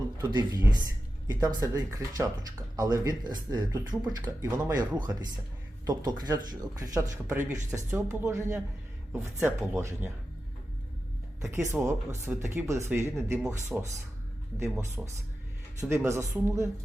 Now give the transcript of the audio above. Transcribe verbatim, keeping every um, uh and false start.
Туди вісь, і там всередині крильчаточка. Але він, е, тут трубочка, і вона має рухатися. Тобто крильчаточка переміщується з цього положення в це положення. Такий, свого, такий буде своєрідний димосос. Димосос. Сюди ми засунули.